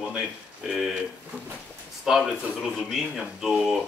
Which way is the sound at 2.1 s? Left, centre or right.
Centre.